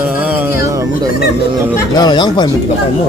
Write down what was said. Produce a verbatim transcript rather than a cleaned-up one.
아, 아, 아, 나 양파 먹기다 빨리 먹어.